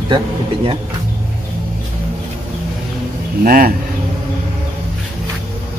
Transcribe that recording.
Udah titiknya. Nah.